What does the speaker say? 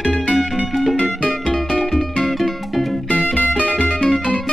(no speech)